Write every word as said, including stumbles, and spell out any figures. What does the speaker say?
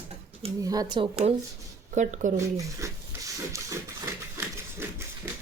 आणि हा चौकोन कट करून घेऊ.